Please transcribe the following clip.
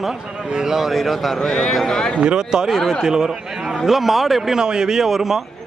இதெல்லாம் ஒரு 26 ரூபா, 27 ரூபா. 26 27 வரும். இதெல்லாம் மாடு எப்படி நான் ஹெவியாக வருமா?